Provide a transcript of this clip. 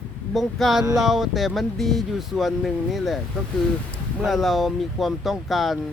บงการเราแต่มันดีอยู่ส่วนหนึ่งนี่แหละ ก็คือเมื่อเรามีความต้องการ